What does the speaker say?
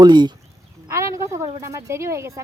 বলি। আর আমি কথা বলবো না, আমার দেরি হয়ে গেছে।